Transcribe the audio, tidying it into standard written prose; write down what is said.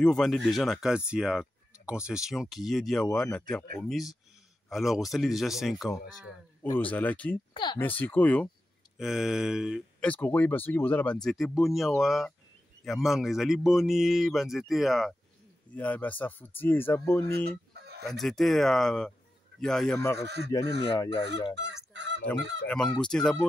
Yo ovandi déjà na kati ya concession Kiyedi awa na Terre Promise. Alors osali déjà 5 ans oyo ozalaki, mais sikoyo est ce que okoyeba soki boza na banzete boni awa ya manga ezali boni, banzete ya basafoutier eza boni, banzete ya marakudi ya nini ya mangosti eza boni?